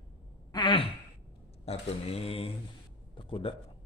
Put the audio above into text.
Ato ni takuda.